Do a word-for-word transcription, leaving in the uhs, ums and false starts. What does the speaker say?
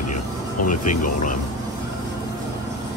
Only thing going on.